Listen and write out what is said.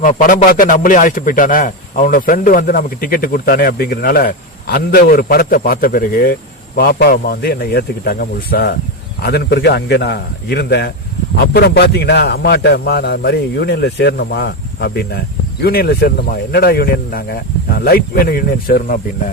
நம்ம படம் பார்க்க நம்மளையும் அழைச்சிட்டு போயிட்டானே, அவனோட ஃப்ரெண்டு வந்து நமக்கு டிக்கெட் கொடுத்தானே அப்படிங்கறதுனால அந்த ஒரு படத்தை பார்த்த பிறகு பாப்பா அம்மா வந்து என்னை ஏத்துக்கிட்டாங்க முழுசா. அதன் பிறகு அங்க நான் இருந்தேன். அப்புறம் பாத்தீங்கன்னா அம்மாட்ட, அம்மா நான் மாதிரி யூனியன்ல சேரணுமா அப்படின்னு. யூனியன்ல சேரணுமா, என்னடா யூனியன்? நான் light man union சேரணும் அப்படின்னு.